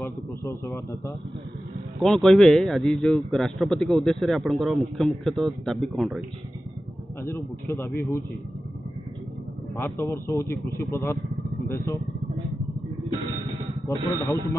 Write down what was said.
କୃଷକ ସେବା ନେତା। କ'ଣ କହିବେ, ଆଜି ଯେଉଁ ରାଷ୍ଟ୍ରପତିଙ୍କ ଉଦ୍ଦେଶ୍ୟରେ ଆପଣଙ୍କର ମୁଖ୍ୟତଃ ଦାବି କ'ଣ ରହିଛି? ଆଜିର ମୁଖ୍ୟ ଦାବି ହେଉଛି, ଭାରତବର୍ଷ ହେଉଛି କୃଷି ପ୍ରଧାନ ଦେଶ। Corporate house.